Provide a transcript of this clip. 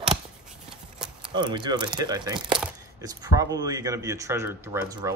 Oh, and we do have a hit, I think. It's probably going to be a Treasured Threads relic.